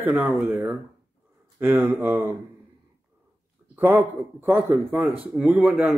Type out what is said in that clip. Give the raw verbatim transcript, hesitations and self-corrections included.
And I were there, and um, Carl, Carl couldn't find it. We went down.